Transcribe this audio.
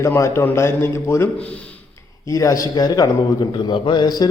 മാറ്റം ഉണ്ടായിരുന്നെങ്കിൽ പോലും ഈ രാശിക്കാർ കടന്നുപോയിക്കൊണ്ടിരുന്നത്. അപ്പോൾ ഏകദേശം.